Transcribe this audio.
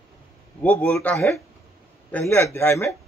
वो बोलता है पहले अध्याय में।